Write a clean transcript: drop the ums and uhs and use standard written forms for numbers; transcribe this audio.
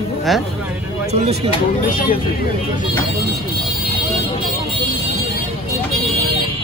হ্যাঁ, 40 KG. 40 KG.